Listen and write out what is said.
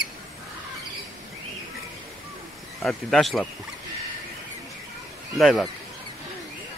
А ты дашь лапку? Дай лапку.